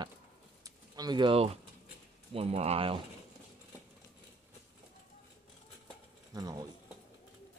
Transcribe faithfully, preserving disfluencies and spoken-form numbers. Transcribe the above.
Let me go one more aisle. Then I'll leave.